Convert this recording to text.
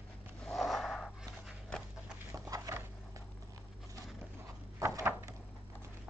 (no speech)